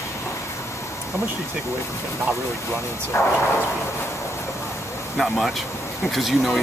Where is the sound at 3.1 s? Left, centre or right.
Left.